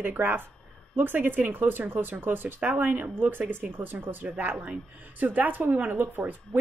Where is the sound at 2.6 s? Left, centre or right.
Right.